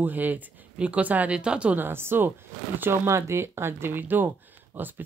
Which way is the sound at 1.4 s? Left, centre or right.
Right.